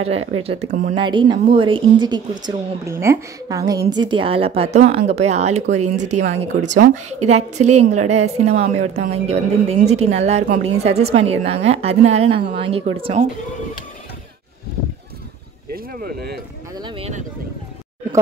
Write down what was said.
விடுறதுக்கு முன்னாடி நம்ம ஒரு இஞ்சி டீ குடிச்சிருவோம் அப்படின்னு நாங்கள் இஞ்சி டீ ஆளை பார்த்தோம். அங்கே போய் ஆளுக்கு ஒரு இஞ்சி டீ வாங்கி குடித்தோம். இது ஆக்சுவலி எங்களோட சின்ன மாமி ஒருத்தவங்க இங்கே வந்து இந்த இஞ்சி டீ நல்லாயிருக்கும் அப்படின்னு சஜஸ்ட் பண்ணியிருந்தாங்க. அதனால நாங்கள் வாங்கி குடித்தோம். அதெல்லாம் வேணாம்.